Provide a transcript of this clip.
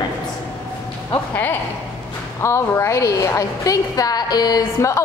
Okay. Alrighty, I think that is, oh,